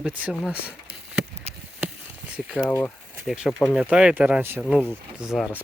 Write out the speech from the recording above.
Це у нас цікаво. Якщо пам'ятаєте раніше, ну зараз.